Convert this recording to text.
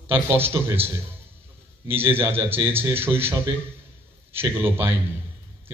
তার কষ্ট হয়েছে, নিজে যা যা চেয়েছে শৈশবে সেগুলো পায়নি।